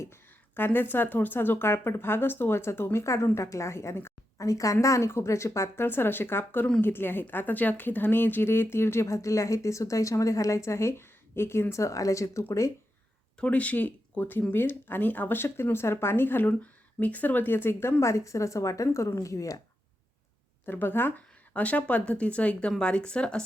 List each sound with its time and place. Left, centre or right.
0.5 s speech: left
4.4 s speech: left
13.4 s speech: centre; by 17.9 s left
18.0 s speech: left
20.7 s speech: left
21.5 s speech: centre